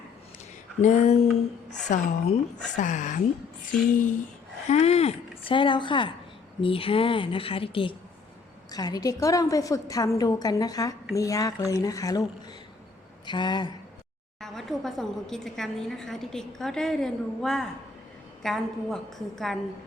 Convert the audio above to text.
1 2 3 4 5 ใช่แล้วค่ะ มี 5 นะคะเด็กๆ ค่ะเด็กๆก็ลองไปฝึกทำดูกันนะคะ ไม่ยากเลยนะคะลูก ค่ะ วัตถุประสงค์ของกิจกรรมนี้นะคะ เด็กๆก็ได้เรียนรู้ว่า การบวกคือการ